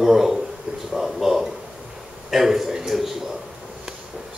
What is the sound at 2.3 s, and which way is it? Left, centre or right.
Speech, centre.